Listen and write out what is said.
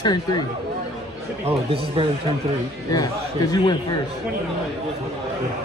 Turn 3. Oh, this is better than turn 3. Yeah, because you went first.